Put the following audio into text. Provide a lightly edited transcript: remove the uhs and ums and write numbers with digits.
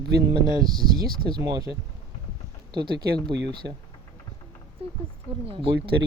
Він мене з'їсти зможе, то таких боюся. Це якась дурняшка. Бультер.